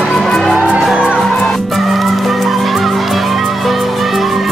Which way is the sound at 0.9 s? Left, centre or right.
Right.